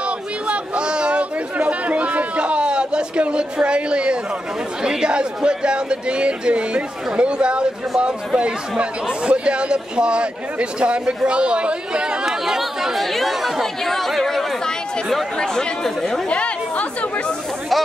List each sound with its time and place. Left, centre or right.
0.5 s chatter: centre
4.8 s speech: centre
12.3 s speech: centre
15.5 s speech: centre
16.3 s speech: left